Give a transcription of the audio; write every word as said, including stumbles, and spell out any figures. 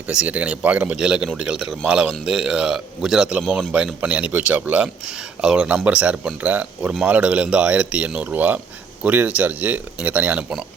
பேசிக்கிட்டு இருக்கேன். நீங்கள் பார்க்குற நம்ம ஜெயலக்கன் ஊட்டி கழுத்துற மாலை வந்து குஜராத்தில் மோகன் பயன் பண்ணி அனுப்பி வச்சாப்புல. அதோட நம்பர் ஷேர் பண்ணுறேன். ஒரு மாலையோட விலை வந்து ஆயிரத்தி எண்ணூறுரூவா. கொரியர் சார்ஜு நீங்கள் தனியாக அனுப்பணும்.